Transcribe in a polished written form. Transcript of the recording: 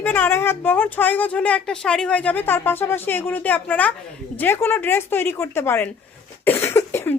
2.5 হাত বহর, 6 গজ হলে একটা শাড়ি হয়ে যাবে। তার পাশাপাশি এগুলো দিয়ে আপনারা যে কোনো ড্রেস তৈরি করতে পারেন।